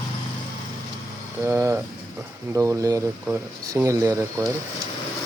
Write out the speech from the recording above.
এটা ডবল লেয়ারের coil, single লেয়ারের কয়েল।